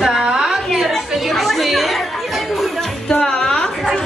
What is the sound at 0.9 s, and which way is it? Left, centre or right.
Chatter, centre.